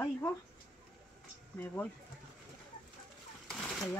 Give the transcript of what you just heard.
Ahí voy. Me voy. Hasta allá.